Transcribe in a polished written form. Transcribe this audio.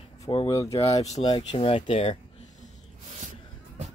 Four-wheel drive selection right there.